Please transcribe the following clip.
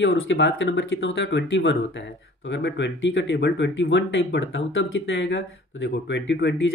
और उसके बाद का नंबर कितना होता है, 21 होता है। तो अगर मैं 20 का टेबल 21 टाइम पढ़ता हूँ तब कितना आएगा, तो देखो 20 20।